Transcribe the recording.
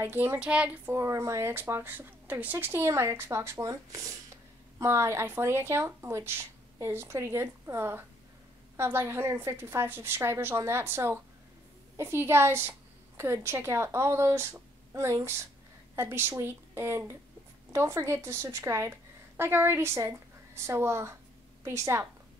Gamer tag for my Xbox 360 and my Xbox One. My iFunny account, which is pretty good. I have like 155 subscribers on that, so if you guys could check out all those links, that'd be sweet. And don't forget to subscribe, like I already said. So, peace out.